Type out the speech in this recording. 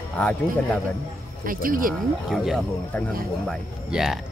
Chú tên là Vĩnh. Chú Vĩnh. Chú Vĩnh. Phường Tân Hưng, quận 7. Dạ.